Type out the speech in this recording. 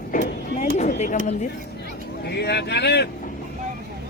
नाही दिसत आहे का मंदिर?